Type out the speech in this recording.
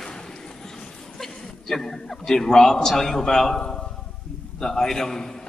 Did Rob tell you about the item?